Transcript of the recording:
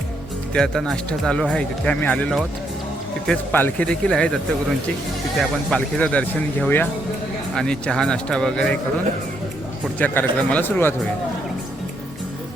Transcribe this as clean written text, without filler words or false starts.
तिथे आता नाश्ता चालू आहे, तिथे आम्ही आलेलो आहोत. तिथेच पालखी देखील आहे दत्तगुरूंची. तिथे आपण पालखीचं दर्शन घेऊया आणि चहा नाश्ता वगैरे करून पुढच्या कार्यक्रमाला सुरुवात होईल.